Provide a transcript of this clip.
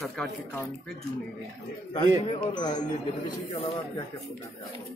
सरकार के कान पे जू नहीं रेंगी। दार्जिलिंग में और ये डेपुटेशन के अलावा क्या क्या प्रोग्राम है आपका?